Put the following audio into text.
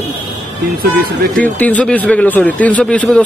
320 रुपये। 320 रुपये kilo, sorry 320 रुपये।